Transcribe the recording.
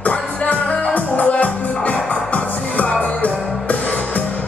Wonder who I could be.